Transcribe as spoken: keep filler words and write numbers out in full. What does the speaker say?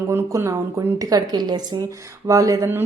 కొనుక్కున్నాం అనుకో, ఇంటికాడికి వెళ్ళేసి వాళ్ళు ఏదన్నా.